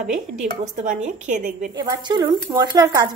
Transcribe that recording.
ডিম পোস্ত বানিয়ে খেয়ে দেখবেন। এবার চলুন মশলার কাজ।